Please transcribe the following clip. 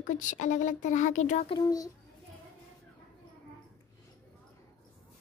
कुछ अलग अलग तरह के ड्रॉ करूँगी।